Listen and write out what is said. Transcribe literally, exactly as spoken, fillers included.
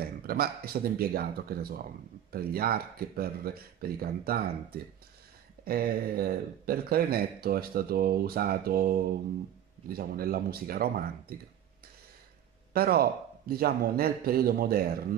Sempre, ma è stato impiegato, che ne so, per gli archi, per, per i cantanti. E per il clarinetto è stato usato, diciamo, nella musica romantica. Però, diciamo, nel periodo moderno.